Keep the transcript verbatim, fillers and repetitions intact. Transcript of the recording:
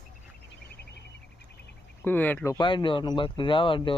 પીવે એટલું પાઈ દેવાનું, બાકી જવા દેવાનું.